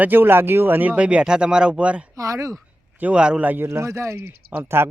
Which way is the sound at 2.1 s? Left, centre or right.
Right.